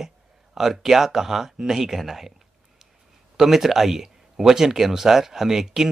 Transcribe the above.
और क्या कहाँ नहीं कहना है। तो मित्र आइए वचन के अनुसार हमें किन